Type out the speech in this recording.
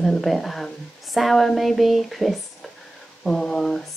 A little bit sour maybe, crisp, or